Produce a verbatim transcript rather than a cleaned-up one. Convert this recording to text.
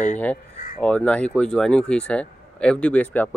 नहीं है और ना ही कोई ज्वाइनिंग फ़ीस है। F D base पे आपको।